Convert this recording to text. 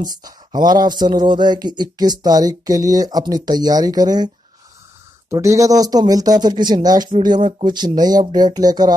हमारा आपसे अनुरोध है कि 21 तारीख के लिए अपनी तैयारी करें। तो ठीक है दोस्तों, मिलता है फिर किसी नेक्स्ट वीडियो में कुछ नई अपडेट लेकर।